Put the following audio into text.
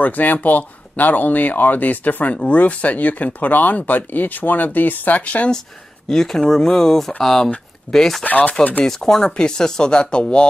For example, not only are these different roofs that you can put on, but each one of these sections you can remove based off of these corner pieces so that the wall